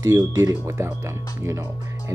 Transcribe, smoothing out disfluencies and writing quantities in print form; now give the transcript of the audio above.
Still did it without them, you know. And